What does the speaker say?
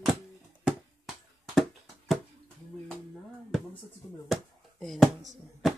Mama sa ti tonbe. Eh, non, sa.